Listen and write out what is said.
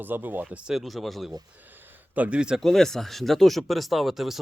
Забиватись. Це дуже важливо. Так, дивіться, колеса. Для того, щоб переставити висоту.